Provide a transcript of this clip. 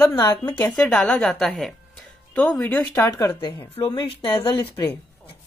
नाक में कैसे डाला जाता है। तो वीडियो स्टार्ट करते हैं। फ्लोमिस्ट नेजल स्प्रे।